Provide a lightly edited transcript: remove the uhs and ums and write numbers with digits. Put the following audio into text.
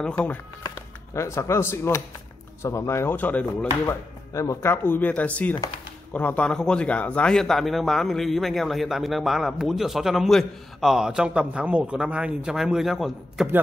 8.0 này. Đấy, sạc rất là xịn luôn. Sản phẩm này hỗ trợ đầy đủ là như vậy. Đây một cáp USB Type-C này. Còn hoàn toàn là không có gì cả. Giá hiện tại mình đang bán, mình lưu ý với anh em là hiện tại mình đang bán là 4.650.000 ở trong tầm tháng 1 của năm 2020 nhá. Còn cập nhật.